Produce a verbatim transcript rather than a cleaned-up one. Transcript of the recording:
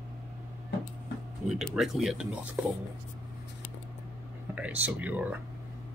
We're directly at the North Pole. All right, so your